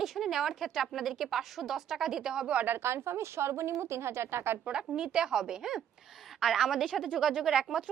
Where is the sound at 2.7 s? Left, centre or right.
Right.